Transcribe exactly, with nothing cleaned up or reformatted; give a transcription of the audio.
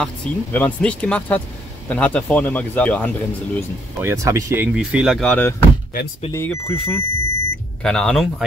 Nachziehen. Wenn man es nicht gemacht hat, dann hat er vorne immer gesagt, ja, Handbremse lösen. So, jetzt habe ich hier irgendwie Fehler gerade. Bremsbeläge prüfen. Keine Ahnung.